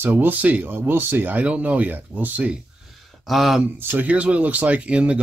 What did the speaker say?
So we'll see. We'll see. I don't know yet. We'll see. So here's what it looks like in the